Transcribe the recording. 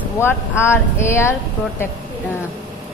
What are air protect?